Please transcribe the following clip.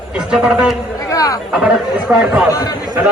চেষ্টা করবেন আবার স্কোয়ার পাস।